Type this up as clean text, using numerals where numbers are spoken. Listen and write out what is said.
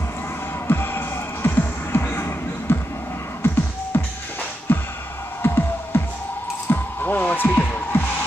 I want one speaker.